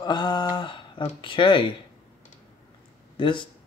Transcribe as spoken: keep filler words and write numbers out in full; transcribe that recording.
Uh, okay. This.